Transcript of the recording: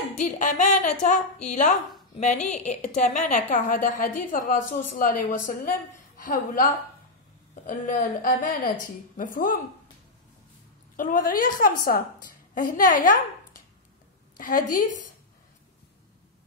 أدي الأمانة إلى من ائتمنك. هذا حديث الرسول صلى الله عليه وسلم حول الأمانة. مفهوم؟ الوضعية 5، هنايا حديث.